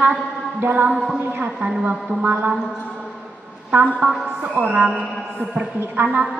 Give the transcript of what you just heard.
Dalam penglihatan waktu malam, tampak seorang seperti anak.